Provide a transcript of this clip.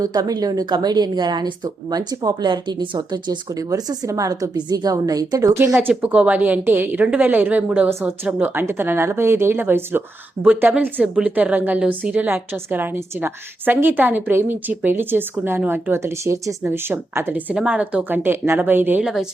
తమిళ్లోను comedian గా రాణిస్తూ మంచి పాపులారిటీని సొంతం చేసుకుని వరుస సినిమాలతో బిజీగా ఉన్న ఇతడు ముఖ్యంగా చెప్పుకోవాలి అంటే 2023వ సంవత్సరంలో అంటే తన 45 ఏళ్ల వయసులో తమిళ బుల్లితెర రంగంలో సీరియల్ యాక్ట్రెస్ గా రాణించిన సంగీతాన్ని ప్రేమించి పెళ్లి చేసుకున్నాను అంటూ అతడు షేర్ చేసిన విషయం అతడి సినిమాలతో కంటే 45 ఏళ్ల వయసులో.